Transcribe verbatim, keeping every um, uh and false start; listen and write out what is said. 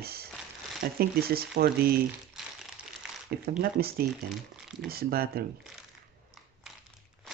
I think this is for the, if I'm not mistaken, this battery.